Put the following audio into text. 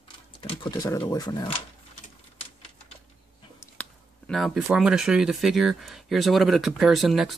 Gonna put this out of the way for now. Now, before I'm going to show you the figure, here's a little bit of comparison next.